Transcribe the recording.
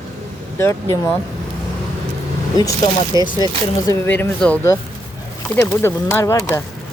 4 limon, 3 domates ve kırmızı biberimiz oldu. Bir de burada bunlar var da.